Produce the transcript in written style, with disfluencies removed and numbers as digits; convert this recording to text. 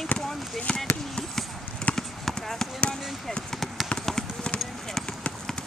Form, you're bending at your knees. Pass it in under and catch it. Pass it in under and catch it.